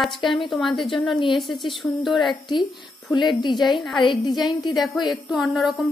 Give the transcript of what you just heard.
আজকে আমি তোমাদের জন্য নিয়ে এসেছি সুন্দর একটি ফুলের ডিজাইন। আর এই ডিজাইনটি দেখো একটু অন্যরকম।